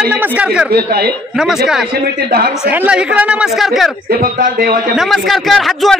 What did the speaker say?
नमस्कार कर. आहे. नमस्कार. पैसे मिळतील 10 रुपये. ह्यांना इकडं नमस्कार कर. ते फक्त आज देवाच्या नमस्कार कर, हात जोड.